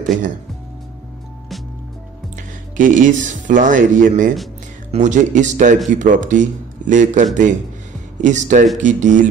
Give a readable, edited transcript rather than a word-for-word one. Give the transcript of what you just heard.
हैं कि इस फलां एरिए में मुझे इस टाइप की प्रॉपर्टी लेकर दें, इस टाइप की डील।